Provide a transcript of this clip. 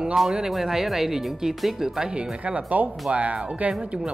Ngon. Nếu anh em có thể thấy ở đây thì những chi tiết được tái hiện này khá là tốt và ok, nói chung là.